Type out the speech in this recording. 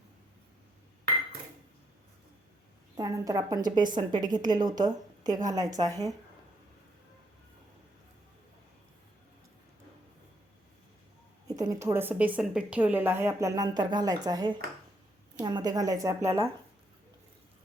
त्यानंतर आपण जे बेसन पीठ घेतलेलं होतं ते घालायचं आहे. इथे मी थोडंसं बेसन पीठ ठेवलेलं आहे, आपल्याला नंतर घालायचं आहे. यामध्ये घालायचं आहे आपल्याला.